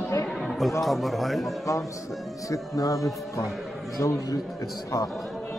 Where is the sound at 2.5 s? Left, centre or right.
Left.